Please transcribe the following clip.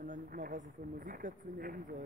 Noch nicht mal, was ich für Musik dazu nehmen soll.